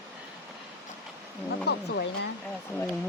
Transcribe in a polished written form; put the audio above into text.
น้ำตกสวยนะ เออสวย